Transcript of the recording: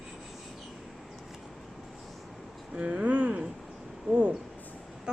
อืม โอ้